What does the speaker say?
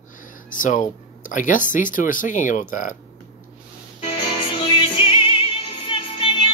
So I guess these two are singing about that. Злую.